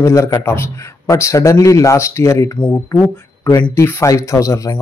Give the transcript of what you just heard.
Similar cutoffs. But suddenly last year it moved to 25,000 rank.